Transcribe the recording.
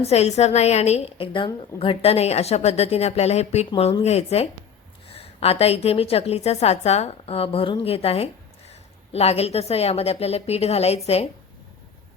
सैलसर नाही आणि एकदम घट्ट नाही अशा पद्धतीने आपल्याला हे पीठ मळून घ्यायचं आहे. आता इथे मी चकलीचा साचा भरून घेत आहे. लागेल तसं यामध्ये आपल्याला पीठ घालायचं आहे.